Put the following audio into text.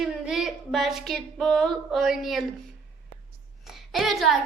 Şimdi basketbol oynayalım. Evet.